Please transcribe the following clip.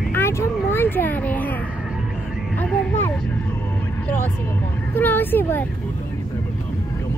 आज हम मॉल जा रहे हैं, अग्रवाल क्रॉस।